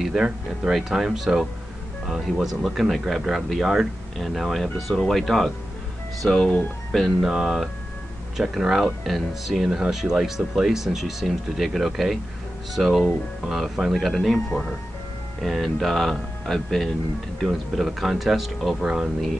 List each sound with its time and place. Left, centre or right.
0.0 s speech: centre
18.8 s speech: centre